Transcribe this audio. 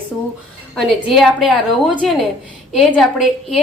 અને જે આપણે આ રવો છે ને એ જ આપણે એ.